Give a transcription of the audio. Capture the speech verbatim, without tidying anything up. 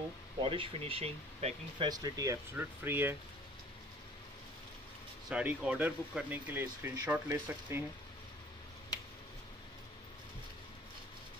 Polish finishing, packing facility absolute free है। साड़ी का order book करने के लिए स्क्रीनशॉट ले सकते हैं।